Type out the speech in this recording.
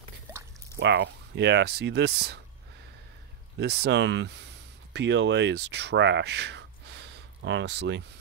Wow. Yeah, see this PLA is trash, honestly.